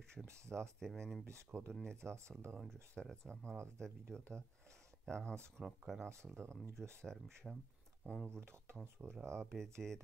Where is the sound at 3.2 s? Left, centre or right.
Left.